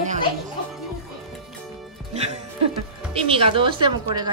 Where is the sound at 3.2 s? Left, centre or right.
Centre.